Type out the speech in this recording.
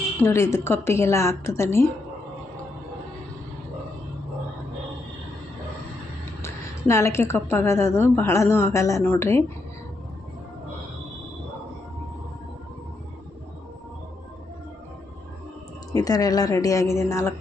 ನೋಡಿ, ಇದು ಕಪ್ಪಿಗೆಲ್ಲ ಹಾಕ್ತಿದ್ದಾನೆ. 4 ಕಪ್ ಆಗೋದು, ಅದು ಬಹಳನೂ ಆಗಲ್ಲ ನೋಡಿರಿ. ಈ ಥರ ಎಲ್ಲ ರೆಡಿಯಾಗಿದೆ. 4.